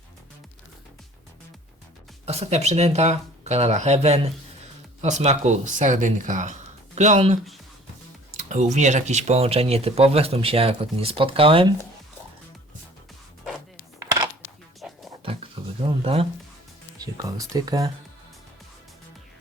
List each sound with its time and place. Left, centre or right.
2.2 s speech: right
14.8 s music: centre
15.6 s a sound: centre
17.0 s speech: centre